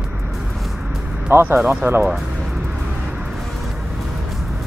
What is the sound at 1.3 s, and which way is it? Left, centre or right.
Speech, right.